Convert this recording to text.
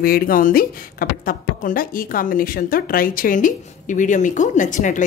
వేడిగా ఉంది కాబట్టి తప్పకుండా ఈ కాంబినేషన్తో ట్రై చేయండి. ఈ వీడియో మీకు నచ్చినట్లయితే.